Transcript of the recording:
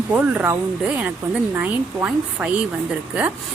Whole round எனக்கு வந்து 9.5 வந்திருக்கு.